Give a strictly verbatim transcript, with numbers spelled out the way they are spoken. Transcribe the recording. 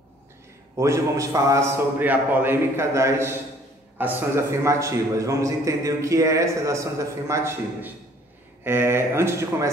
Hoje vamos falar sobre a polêmica das ações afirmativas. Vamos entender o que é essas ações afirmativas. É, antes de começar